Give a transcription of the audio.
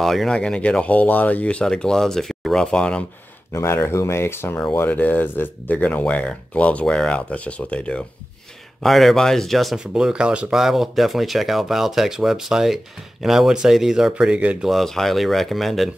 You're not going to get a whole lot of use out of gloves if you're rough on them. No matter who makes them or what it is, they're going to wear. Gloves wear out. That's just what they do. All right, everybody, it's Justin for Blue Collar Survival. Definitely check out Valtek's website. And I would say these are pretty good gloves. Highly recommended.